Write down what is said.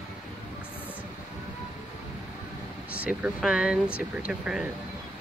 Super fun, super different.